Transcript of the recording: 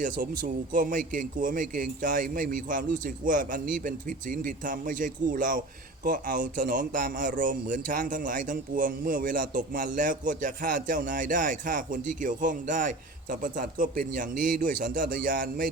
จะสมสู่ก็ไม่เกรงกลัวไม่เกรงใจ ไม่มีความรู้สึกว่าอันนี้เป็นผิดศีลผิดธรรมไม่ใช่คู่เรา ก็เอาสนองตามอารมณ์เหมือนช้างทั้งหลายทั้งปวง เมื่อเวลาตกมันแล้วก็จะฆ่าเจ้านายได้ฆ่าคนที่เกี่ยวข้องได้สรรพสัตว์ก็เป็นอย่างนี้ด้วยสัญชาตญาณไม่